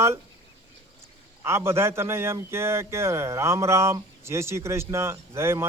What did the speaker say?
આ બધાય તને એમ કે રામ રામ, જય શ્રી કૃષ્ણ, જય.